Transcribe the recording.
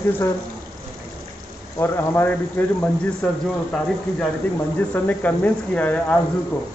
You sir. और हमारे बीच में जो मंजीत सर, जो तारीफ की जा रही थी, मंजीत सर ने कन्विंस किया है आरजू को।